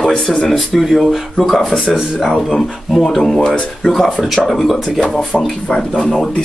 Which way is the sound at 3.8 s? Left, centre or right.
Left.